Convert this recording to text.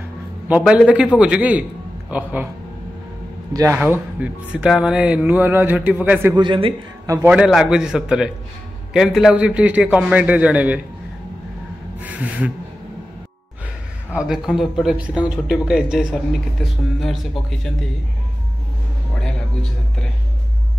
ମୋବାଇଲରେ ଦେଖିକି ପକଉଛୁ କି? ଓହୋ, ଯାହା ହଉ, ସୀତା ମାନେ ନୂଆ ନୂଆ ଝୋଟି ପକା ଶିଖୁଛନ୍ତି ଆଉ ବଢ଼ିଆ ଲାଗୁଛି ସତରେ। କେମିତି ଲାଗୁଛି ପ୍ଲିଜ୍ ଟିକେ କମେଣ୍ଟରେ ଜଣେଇବେ। ଆଉ ଦେଖନ୍ତୁ, ଏପଟେ ସେ ତାଙ୍କ ଝୋଟି ପକା ଏଯାଏ ସରିନି, କେତେ ସୁନ୍ଦର ସେ ପକେଇଛନ୍ତି, ବଢ଼ିଆ ଲାଗୁଛି ସତରେ।